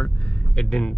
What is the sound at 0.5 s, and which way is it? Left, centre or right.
Speech, centre.